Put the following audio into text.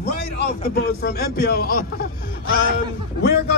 Right off the boat from NPO. We're gonna.